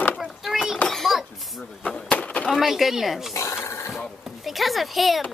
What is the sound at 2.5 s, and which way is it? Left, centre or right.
Speech, centre.